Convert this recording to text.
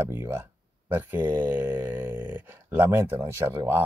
Capiva, perché la mente non ci arrivava.